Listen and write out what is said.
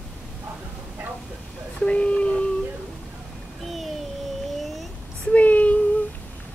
Swing. Swing.